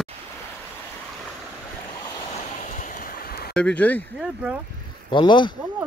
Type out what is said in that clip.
Baby G? Yeah, bro. والله؟ والله.